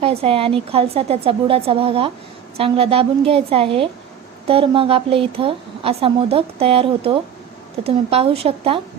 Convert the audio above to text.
टाकायचा आहे आणि खालचा त्याचा बुडाचा भाग हा चांगला दाबून घ्यायचा आहे. तर मग आपल्या इथं असा मोदक तयार होतो. तर तुम्ही पाहू शकता.